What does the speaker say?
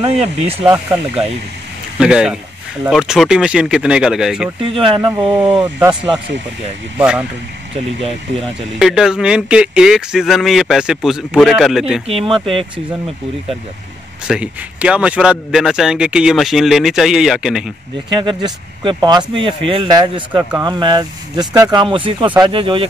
ना ये 20 लाख का लगाएगी। लगाएगी। और छोटी मशीन कितने का लगाएगी? छोटी जो है ना वो 10 लाख से ऊपर जाएगी, 12 चली जाए, 13 चली जाए। It does mean कि एक सीजन में ये पैसे पूरे कर लेते हैं? कीमत एक सीजन में पूरी कर जाती है। सही। क्या मशवरा देना चाहेंगे कि ये मशीन लेनी चाहिए या कि नहीं? देखें, अगर जिसके पास भी ये फील्ड है, जिसका काम है, जिसका काम उसी को साझे, जो ये।